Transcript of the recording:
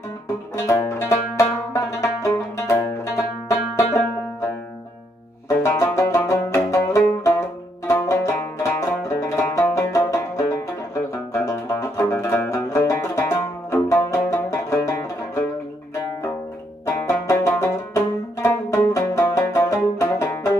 (no speech)